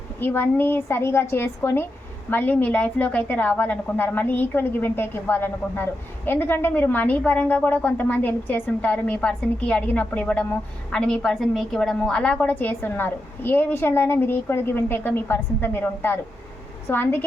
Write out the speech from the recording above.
ఇవన్నీ సరిగా చేసుకొని మళ్ళీ మీ లైఫ్లోకి అయితే రావాలనుకుంటున్నారు. మళ్ళీ equal give and take ఇవ్వాలనుకుంటున్నారు. ఎందుకంటే మీరు మనీ పరంగా కూడా కొంతమంది హెల్ప్ చేస్తుంటారు. మీ పర్సన్కి అడిగినప్పుడు ఇవ్వడము అండ్ మీ పర్సన్ మీకు ఇవ్వడము అలా కూడా చేస్తున్నారు. ఏ విషయంలో అయినా మీరు equal give and టేక్గా మీ పర్సన్తో మీరు ఉంటారు. సో అందుకే.